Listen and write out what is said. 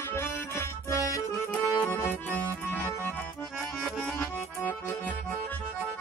(no speech)